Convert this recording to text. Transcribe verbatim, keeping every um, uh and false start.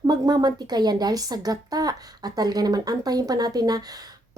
Magmamantika yan dahil sa gata. At talaga naman antayin pa natin na.